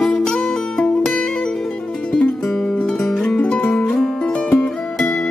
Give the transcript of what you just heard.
(no speech)